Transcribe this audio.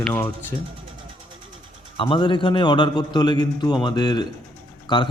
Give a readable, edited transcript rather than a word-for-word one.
নেওয়া হচ্ছে। আমাদের এখানে অর্ডার করতে হলে কিন্তু আমাদের কারখানা।